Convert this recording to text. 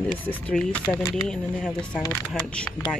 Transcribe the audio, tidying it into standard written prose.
This is $3.70, and then they have the Sour Punch Bite.